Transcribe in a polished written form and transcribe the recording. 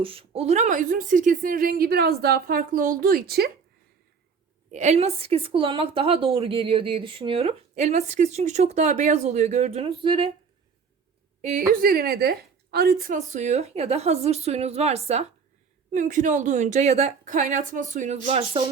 Olur ama üzüm sirkesinin rengi biraz daha farklı olduğu için elma sirkesi kullanmak daha doğru geliyor diye düşünüyorum. Elma sirkesi çünkü çok daha beyaz oluyor gördüğünüz üzere. Üzerine de arıtma suyu ya da hazır suyunuz varsa mümkün olduğunca ya da kaynatma suyunuz varsa.